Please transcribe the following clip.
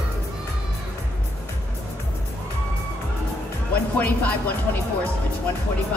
145, 124, switch. 145.